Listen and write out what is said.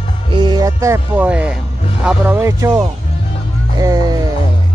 Y este pues aprovecho.